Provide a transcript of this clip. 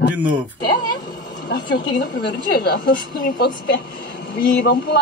De novo. Pé, né? A Fiuk no primeiro dia já, limpando os pés. E vamos pular.